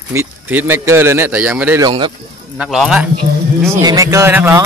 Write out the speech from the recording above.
มิ Peacemaker เลยเนี่ยแต่ยังไม่ได้ลงครับ นักร้องอะ Peacemaker นักร้อง